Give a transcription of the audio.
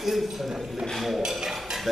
Infinitely more.